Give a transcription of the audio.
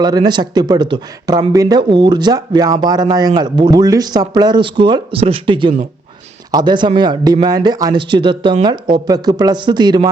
ശക്തിപ്പെടുത്തും. ട്രംപിന്റെ ഊർജ വ്യാപാര നയങ്ങൾ ബുള്ളിഷ് സപ്ലൈ റിസ്കുകൾ സൃഷ്ടിക്കുന്നു. അതേസമയം ഡിമാൻഡ് അനിശ്ചിതത്വങ്ങൾ ഒപെക് പ്ലസ്.